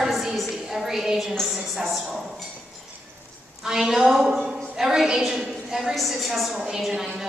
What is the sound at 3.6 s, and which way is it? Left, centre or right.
A woman's voice, centre.